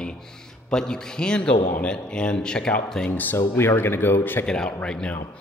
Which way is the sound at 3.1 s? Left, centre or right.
Left.